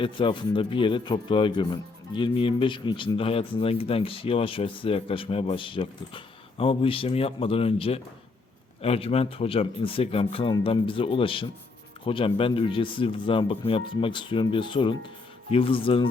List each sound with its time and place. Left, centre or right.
0.0 s a man's voice: left